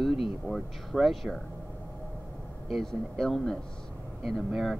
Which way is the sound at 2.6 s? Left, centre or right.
Centre.